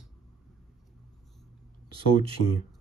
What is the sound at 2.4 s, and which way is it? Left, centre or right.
Speech, left.